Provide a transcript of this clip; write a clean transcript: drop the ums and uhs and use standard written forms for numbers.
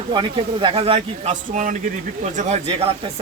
অনেক ক্ষেত্রে দেখা যায় কি কাস্টমার অনেকে রিপিট করছে, ভাই যে কালারটা।